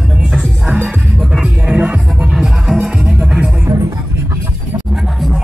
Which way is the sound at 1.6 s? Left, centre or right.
Right.